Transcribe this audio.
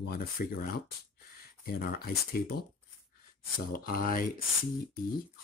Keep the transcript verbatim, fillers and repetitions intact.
Want to figure out in our ICE table. So I C E.